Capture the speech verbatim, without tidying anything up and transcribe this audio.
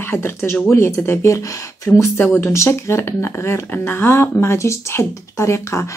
حظر التجول هي تدابير في المستوى دون شك، غير أن غير أنها ما غاديش تحد بطريقة.